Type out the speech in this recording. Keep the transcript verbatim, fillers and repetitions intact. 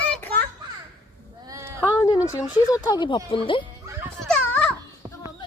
하은이는 지금 시소 타기 바쁜데? 싫어.